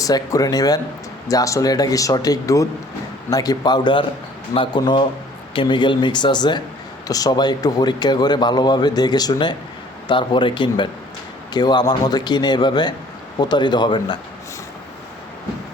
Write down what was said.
Check করে নেবেন যে আসলে এটা কি সঠিক দুধ নাকি পাউডার না কোনো কেমিক্যাল মিক্স আছে। তো সবাই একটু পরীক্ষা করে ভালোভাবে দেখে শুনে তারপরে কিনবেন। কেউ আমার মতো কিনে এভাবে প্রতারিত হবেন না।